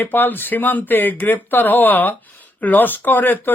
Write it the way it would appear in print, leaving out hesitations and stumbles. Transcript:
নেপাল সীমান্তে গ্রেপ্তার হওয়া লস্কর।